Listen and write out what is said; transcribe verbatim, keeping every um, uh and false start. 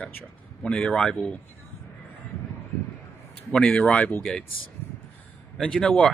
One of the arrival, one of the arrival gates. And you know what?